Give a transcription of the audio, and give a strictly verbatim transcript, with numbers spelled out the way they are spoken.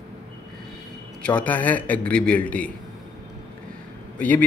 चौथा है एग्रीबिलिटी। ये भी।